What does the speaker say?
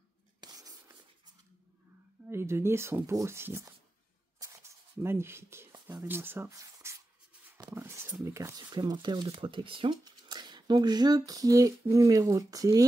Les deniers sont beaux aussi. Hein. Magnifique. Regardez-moi ça. Voilà, ce sont des cartes supplémentaires de protection. Donc, jeu qui est numéroté.